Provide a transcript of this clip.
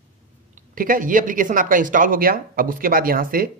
ठीक है, ये एप्लीकेशन आपका इंस्टॉल हो गया। अब उसके बाद यहाँ से